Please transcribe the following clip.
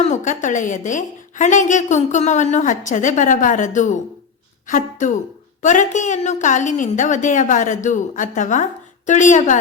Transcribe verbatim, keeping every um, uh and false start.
ಮುಖ ತೊಳೆಯದೆ, ಹಣೆಗೆ ಕುಂಕುಮವನ್ನು ಹಚ್ಚದೆ ಬರಬಾರದು. ಹತ್ತು, ಪೊರಕೆಯನ್ನು ಕಾಲಿನಿಂದ ಒದೆಯಬಾರದು ಅಥವಾ ತುಳಿಯಬಾರದು.